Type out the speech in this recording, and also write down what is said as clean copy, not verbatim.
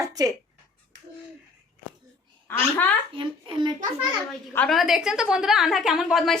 যাচ্ছে। আনহা, আপনারা দেখছেন তো বন্ধুরা, আনহা কেমন বদমাইশ।